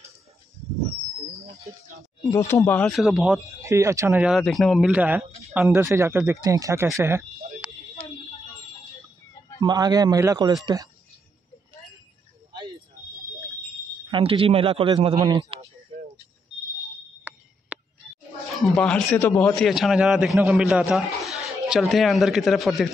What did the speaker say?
दोस्तों बाहर से तो बहुत ही अच्छा नज़ारा देखने को मिल रहा है, अंदर से जाकर देखते हैं क्या कैसे है। आ गए महिला कॉलेज पे, MTG महिला कॉलेज मधुबनी। बाहर से तो बहुत ही अच्छा नज़ारा देखने को मिल रहा था, चलते हैं अंदर की तरफ और देखते।